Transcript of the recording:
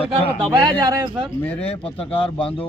सरकार को दबाया जा रहा है सर। मेरे पत्रकार बांधव।